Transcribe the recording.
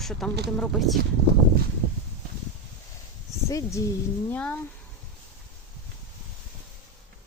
Що там будемо робити? Сидіння.